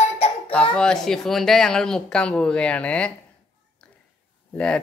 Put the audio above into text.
അപ്പൊ ഷിഫുവിന്റെ ഞങ്ങൾ മുക്കാൻ പോവുകയാണ്.